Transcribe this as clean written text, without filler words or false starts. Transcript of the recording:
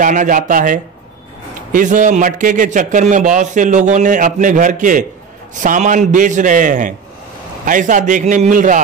जाना जाता है। इस मटके के चक्कर में बहुत से लोगों ने अपने घर के सामान बेच रहे हैं, ऐसा देखने मिल रहा।